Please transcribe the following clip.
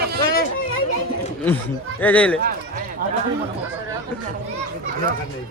એ જઈ લે.